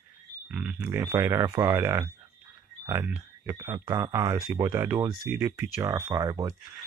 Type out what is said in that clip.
You can find her father and you can all see, but I don't see the picture of her, but